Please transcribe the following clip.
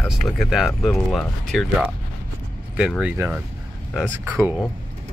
Let's look at that little teardrop. It's been redone. That's cool.